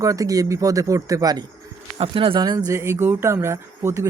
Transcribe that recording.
করতে গিয়ে বিপদে পড়তে পারি। আপনারা জানেন যে এই গরুটা আমরা প্রতিবেশী।